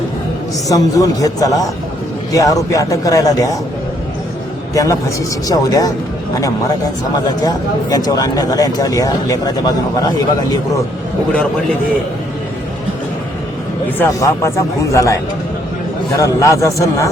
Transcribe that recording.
समजून घेत चला. ते आरोपी अटक करायला द्या, त्यांना फाशी शिक्षा होऊ द्या आणि मराठा समाजाच्या यांच्यावर अन्याय झाला, यांच्या लेकराच्या बाजूने उभा राहा. हे बघा, लेकरं उघड्यावर पडले ते. हिचा बापाचा खून झालाय. जरा लाज असेल ना.